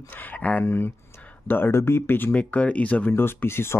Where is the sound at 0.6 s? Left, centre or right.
Left.